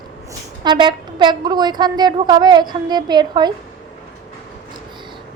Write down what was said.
আর ব্যাগগুলো ওইখান দিয়ে ঢুকাবে, এখান দিয়ে বের হয়।